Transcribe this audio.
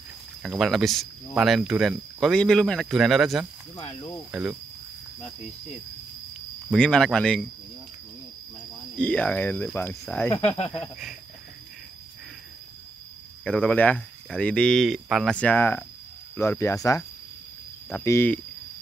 Yang kemarin habis panen durian. Kok wingi milu menek durian ora, Jan? Ini malu. Melu. Mas visit. Bengi menek maning. Ini menek maning. Iya, kayak bangsai. Ya teman-teman ya, hari ini panasnya luar biasa. Tapi